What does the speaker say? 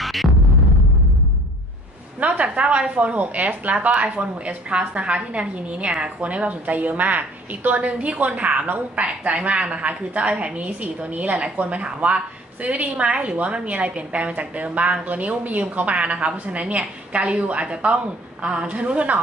นอกจากเจ้า iPhone 6s แล้วก็ iPhone 6s Plus นะคะ ที่นาทีนี้เนี่ยคนให้ความสนใจเยอะมาก อีกตัวหนึ่งที่คนถามแล้วอุ้มแปลกใจมากนะคะ คือเจ้า iPad mini 4 ตัวนี้หลายๆคนมาถามว่าซื้อดีไหมหรือว่ามันมีอะไรเปลี่ยนแปลงมาจากเดิมบ้าง ตัวนี้อุ้มไปยืมเขามานะคะ เพราะฉะนั้นเนี่ยการรีวิวอาจจะต้องทะนุถนอม